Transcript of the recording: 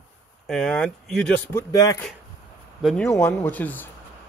And you just put back the new one, which is